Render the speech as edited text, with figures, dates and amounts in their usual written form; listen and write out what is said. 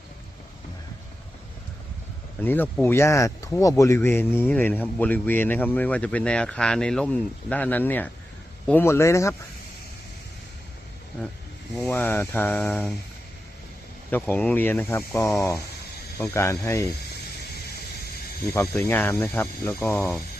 อันนี้เราปูหญ้าทั่วบริเวณนี้เลยนะครับ บริเวณนะครับ ไม่ว่าจะเป็นในอาคารในร่มด้านนั้นเนี่ย ปูหมดเลยนะครับ เพราะว่าทาง เจ้าของโรงเรียนนะครับ ก็ ต้องการให้ มีความสวยงามนะครับ แล้วก็